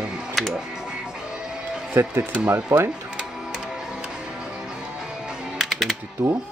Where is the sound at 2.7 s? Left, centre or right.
Right.